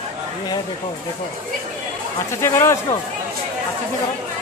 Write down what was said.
ये है, देखो देखो, अच्छे से करो इसको, अच्छे से करो।